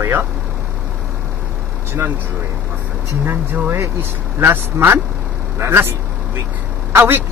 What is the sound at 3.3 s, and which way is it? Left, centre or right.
A man's voice, right.